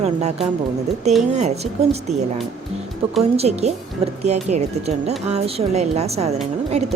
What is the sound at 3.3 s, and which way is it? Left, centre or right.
Speech, right.